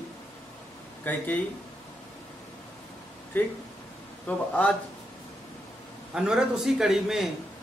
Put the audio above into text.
कैकेयी, ठीक। तो अब आज अनवरत उसी कड़ी में।